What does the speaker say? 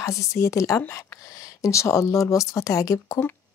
حساسية القمح. ان شاء الله الوصفة تعجبكم.